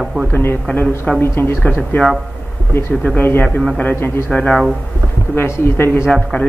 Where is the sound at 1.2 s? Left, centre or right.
Left.